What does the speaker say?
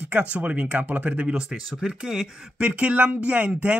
Chi cazzo volevi in campo? La perdevi lo stesso. Perché? Perché l'ambiente è